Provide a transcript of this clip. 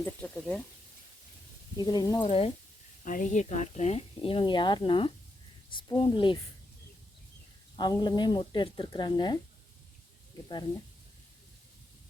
வந்துட்டுருக்குது. இதில் இன்னொரு அழகிய காட்டுறேன். இவங்க யாருன்னா ஸ்பூன் லீஃப். அவங்களுமே மொட்டு எடுத்துருக்குறாங்க. இங்கே பாருங்கள்.